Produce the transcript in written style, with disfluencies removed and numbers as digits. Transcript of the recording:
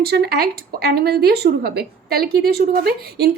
Act animal দিয়ে শুরু হবে। তাহলে কি দিয়ে শুরু হবে?